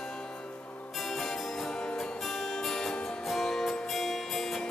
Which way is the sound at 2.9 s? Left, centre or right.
Centre.